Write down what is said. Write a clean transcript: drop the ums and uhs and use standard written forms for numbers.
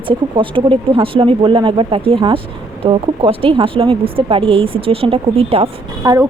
খুব কষ্ট করে একটু হাসলো, আমি বললাম একবার তাকিয়ে হাস, তো খুব কষ্টেই হাসলো। আমি বুঝতে পারি এই সিচুয়েশনটা খুবই টাফ। আর ও।